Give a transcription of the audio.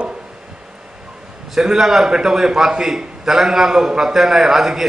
షర్మిల గారు పెట్టబోయే పార్టీ తెలంగాణలో ఒక ప్రత్యామ్నాయ రాజకీయ.